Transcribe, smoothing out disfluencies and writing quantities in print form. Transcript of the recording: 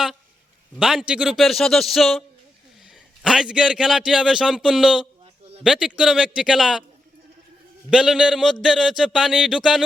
বান্টি গ্রুপের সদস্য। আজকের খেলাটি হবে সম্পূর্ণ ব্যতিক্রম একটি খেলা। বেলুনের মধ্যে রয়েছে পানি ঢুকানো।